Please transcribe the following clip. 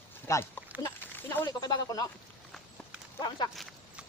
Kay. Pinauli ko kay baga ko no. Kuha sa.